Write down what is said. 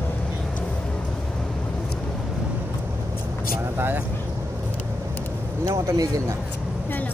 Baba na tayo. Tingnan mo tumigil na. Lala.